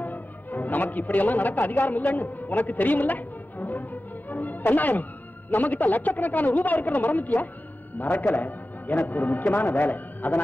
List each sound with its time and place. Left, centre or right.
0.0 s a man's voice: left